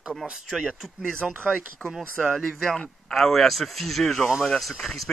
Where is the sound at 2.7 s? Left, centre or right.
Centre.